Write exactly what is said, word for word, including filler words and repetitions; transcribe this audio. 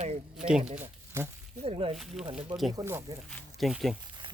เก่ง ฮะ นี่แต่หน่อยอยู่หันบ่มีคนนอกด้วยนะ เก่งเก่ง.